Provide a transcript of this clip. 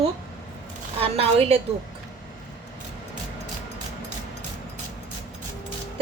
আর না হইলে দুঃখ।